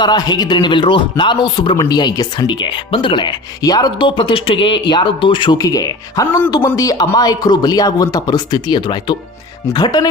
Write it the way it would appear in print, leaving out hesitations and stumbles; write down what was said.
ಹೇಗಿದ್ರೆ ನೀವೆಲ್ಲರೂ? ನಾನು ಸುಬ್ರಹ್ಮಣ್ಯ ಎಸ್ ಹಂಡಿಗೆ. ಬಂಧುಗಳೇ, ಯಾರದ್ದೋ ಪ್ರತಿಷ್ಠೆಗೆ, ಯಾರದ್ದೋ ಶೋಕಿಗೆ 11 ಮಂದಿ ಅಮಾಯಕರು ಬಲಿಯಾಗುವಂತ ಪರಿಸ್ಥಿತಿ ಎದುರಾಯಿತು. ಘಟನೆ.